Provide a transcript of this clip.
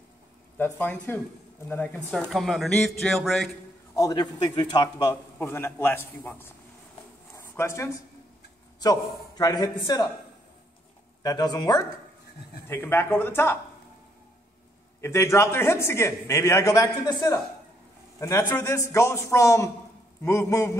That's fine too. And then I can start coming underneath, jailbreak, all the different things we've talked about over the last few months. Questions? So, try to hit the sit-up. That doesn't work, take them back over the top. If they drop their hips again, maybe I go back to the sit-up. And that's where this goes from move, move,